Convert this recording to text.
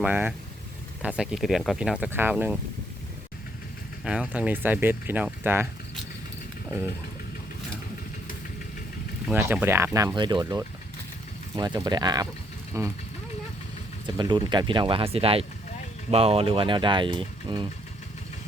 มา ถ้าใส่ขี้กระเดือนก่อนพี่น้อง จักคราวหนึ่ง เอา ทางนี้ใส่เบ็ดพี่น้องจ้า เออ เมือจั่งบ่ได้อาบน้ำ เฮ้ย โดดโลด เมือจั่งบ่ได้อาบ จะมาลุ้นกันพี่น้องว่าเฮาสิได้บ่หรือว่าแนวใด